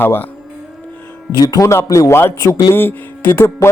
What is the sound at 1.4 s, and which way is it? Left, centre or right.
Speech, left.